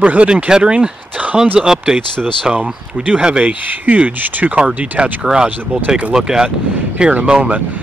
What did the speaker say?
Neighborhood in Kettering, tons of updates to this home. We do have a huge two-car detached garage that we'll take a look at here in a moment.